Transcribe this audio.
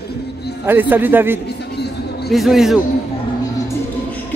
Allez, salut David. Bisous, bisous.